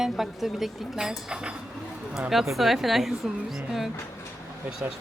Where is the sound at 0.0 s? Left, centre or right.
Centre.